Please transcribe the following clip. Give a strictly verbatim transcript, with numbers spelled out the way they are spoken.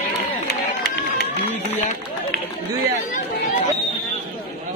দুই দুই এক দুই এক।